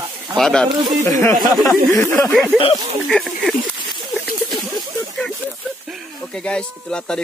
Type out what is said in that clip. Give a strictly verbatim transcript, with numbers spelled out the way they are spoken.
Padat. Oke guys, itulah tadi.